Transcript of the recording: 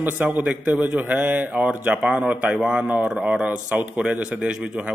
समस्याओं को देखते हुए जो है, और जापान और ताइवान और साउथ कोरिया जैसे देश भी जो है।